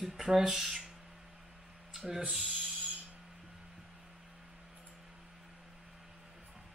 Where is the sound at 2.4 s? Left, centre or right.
Right.